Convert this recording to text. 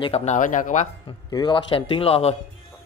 Như cặp nào với nha các bác, chủ yếu các bác xem tiếng loa thôi.